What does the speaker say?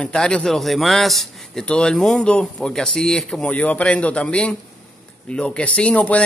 Comentarios de los demás, de todo el mundo, porque así es como yo aprendo también. Lo que sí no pueden